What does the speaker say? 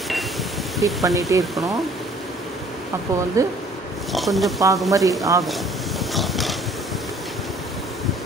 Heat பண்ணிகிட்டே இருக்கணும். அப்போ வந்து கொஞ்சம் பாகு மாதிரி ஆகும்.